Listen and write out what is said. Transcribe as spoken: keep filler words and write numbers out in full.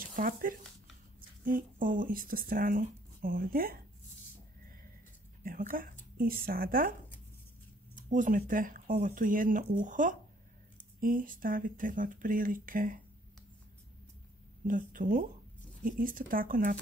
Papir i ovu istu stranu ovdje. Evo ga. I sada uzmete ovo tu jedno uho i stavite ga otprilike do tu i isto tako napravite.